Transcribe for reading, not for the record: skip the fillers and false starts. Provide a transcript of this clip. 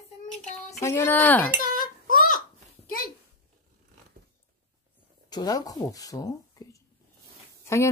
상현아. 저 작은 컵 없어. 상현아.